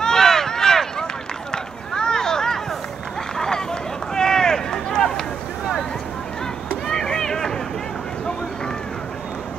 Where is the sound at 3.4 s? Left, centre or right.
Left.